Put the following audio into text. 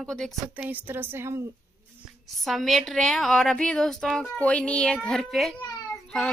को देख सकते हैं इस तरह से हम समेट रहे हैं। और अभी दोस्तों कोई नहीं है घर पे, हम।